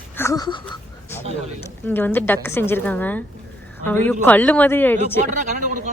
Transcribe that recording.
இங்கே வந்து டக்கு செஞ்சுருக்காங்க. ஐயோ, கல்லு மாதிரி ஆயிடுச்சு.